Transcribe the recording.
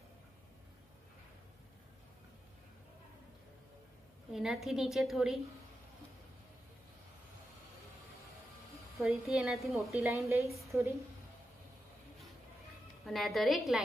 એનાથી નીચે થોડી, ફરીથી એનાથી મોટી લાઈન લઈશ થોડી, અને આ દરેક લાઈન.